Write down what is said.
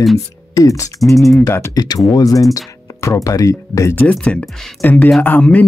It, meaning that it wasn't properly digested. And there are many